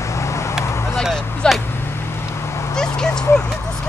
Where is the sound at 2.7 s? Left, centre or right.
Centre.